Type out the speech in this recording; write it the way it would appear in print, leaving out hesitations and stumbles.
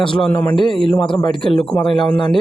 లో ఉన్నామండి. ఇల్లు మాత్రం బయటకి లుక్ మాత్రం ఇలా ఉందండి.